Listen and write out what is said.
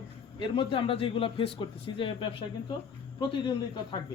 এর মধ্যে আমরা যেগুলো ফেস করতেছি যে ব্যবসায় কিন্তু প্রতিদ্বন্দ্বিতা থাকবে।